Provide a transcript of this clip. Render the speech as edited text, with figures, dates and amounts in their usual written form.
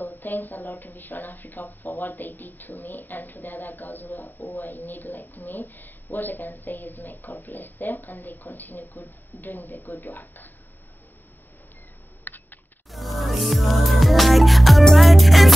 So thanks a lot to Vision Africa for what they did to me and to the other girls who are in need like me. What I can say is may God bless them and they continue doing the good work. Like a bright and